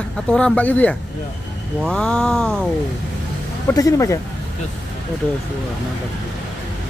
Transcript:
Atau rambak gitu ya? Iya. Wow. Pedas ini Mas ya? Pedas. Pedas, wah mantap.